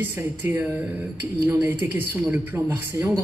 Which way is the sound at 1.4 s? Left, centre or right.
Right.